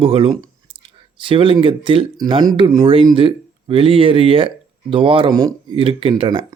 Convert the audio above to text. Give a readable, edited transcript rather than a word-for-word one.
சிவலிங்கத்தில் நண்டு நுழைந்து வெளியேறிய துவாரமும் இருக்கின்றன.